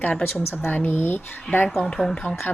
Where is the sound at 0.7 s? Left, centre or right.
Left.